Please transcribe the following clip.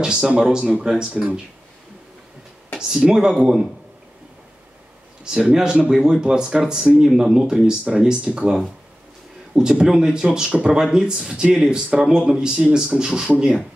Часа морозной украинской ночи. Седьмой вагон. Сермяжно-боевой плацкарт с инеем на внутренней стороне стекла. Утепленная тетушка-проводница в теле и в старомодном есенинском шушуне.